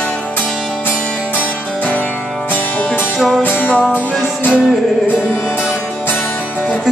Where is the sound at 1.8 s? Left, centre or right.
Left.